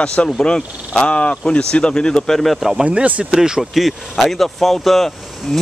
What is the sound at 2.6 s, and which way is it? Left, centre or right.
Speech, centre.